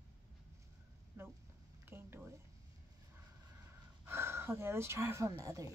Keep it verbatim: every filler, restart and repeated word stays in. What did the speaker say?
Nope, can't do it. Okay, let's try from the other